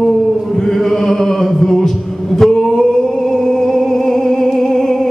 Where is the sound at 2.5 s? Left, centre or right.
Centre.